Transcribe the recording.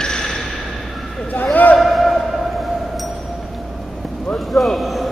Let's go.